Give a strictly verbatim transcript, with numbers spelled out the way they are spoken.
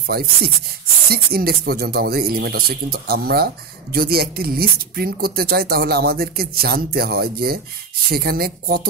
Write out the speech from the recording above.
Five six six index পর্যন্ত আমাদের element আছে। কিন্তু আমরা যদি একটি লিস্ট প্রিন্ট করতে চাই, তাহলে আমাদেরকে জানতে হয় যে সেখানে কত।